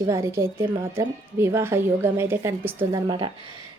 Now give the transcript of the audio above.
వారికి అయితే మాత్రం వివాహ యోగం అయితే కనిపిస్తుంది అనమాట.